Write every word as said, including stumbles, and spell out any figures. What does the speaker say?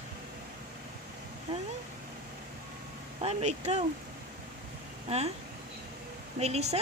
Ha? Paano ikaw? Ha? May Lisa?